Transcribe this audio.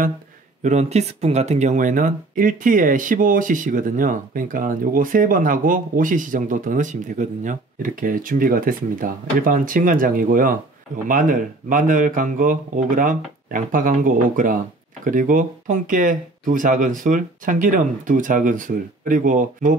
이런 티스푼 같은 경우에는 1T에 15cc거든요. 그러니까 요거 3번 하고 5cc 정도 더 넣으시면 되거든요. 이렇게 준비가 됐습니다. 일반 진간장이고요. 요 마늘 간 거 5g, 양파 간 거 5g, 그리고 통깨 2작은술, 참기름 2작은술, 그리고 무